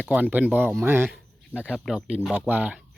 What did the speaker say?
ก่อนเพิ่นบอกมานะครับ ดอกดินบอกว่า